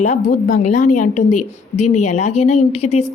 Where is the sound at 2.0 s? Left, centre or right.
Left.